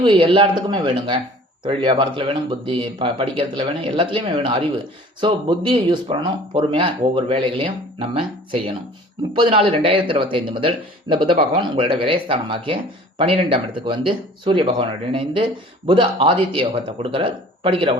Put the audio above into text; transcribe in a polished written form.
எல்லா இடத்துக்குமே வேணுங்க. தொழில் வியாபாரத்தில் வேணும், புத்தி படிக்கிறதுல வேணும், எல்லாத்துலேயுமே வேணும் அறிவு. ஸோ புத்தியை யூஸ் பண்ணணும். பொறுமையாக ஒவ்வொரு வேலைகளையும் நம்ம செய்யணும். 30/4/2025 முதல் இந்த புத பகவான் உங்களோட விரயஸ்தானமாக்கிய 12ஆம் இடத்துக்கு வந்து சூரிய பகவானோடு இணைந்து புத ஆதித்ய யோகத்தை கொடுக்குறார். படிக்கிற.